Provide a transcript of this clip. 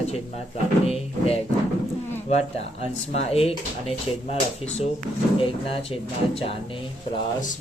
છેદમાં ત્રણની બે ઘાત વત્તા અંશમાં એક અને છેદમાં લખીશું એકના છેદમાં ચારની પ્લસ.